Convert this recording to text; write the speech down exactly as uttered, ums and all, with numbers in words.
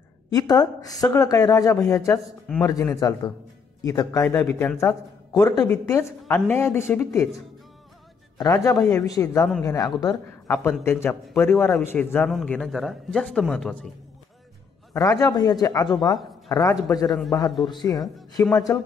इथं सगळं काही राजा भैयाच्याच मर्जीने चालतं. इथं कायदा बी त्यांचाच, कोर्ट बी तेच आणि न्यायाधीश बी तेच. राजा भैयाविषयी जाणून घेण्या अगोदर आपण त्यांच्या परिवाराविषयी जाणून घेणं जरा जास्त महत्त्वाचं आहे. राजा भैयाचे आजोबा राज बजरंग बहादूर सिंह हिमाचल.